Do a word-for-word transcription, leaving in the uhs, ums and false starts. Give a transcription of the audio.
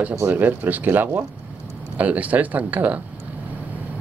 Vais a poder ver, pero es que el agua, al estar estancada,